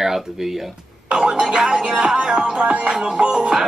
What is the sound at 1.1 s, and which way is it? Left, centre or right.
Music, right.